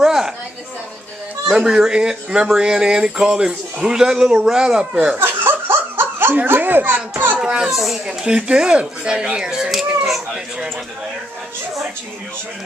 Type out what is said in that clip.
Rat. 9 to 7 today. Remember your aunt? Remember Aunt Annie called him, "Who's that little rat up there?" She did. Turn around so he can She did. Set it here so he can take a picture of it.